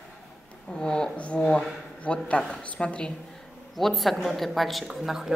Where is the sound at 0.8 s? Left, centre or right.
Centre.